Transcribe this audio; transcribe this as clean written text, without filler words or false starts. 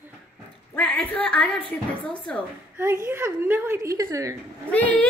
Wait, I thought I got toothpaste also. Oh, you have no idea. Me?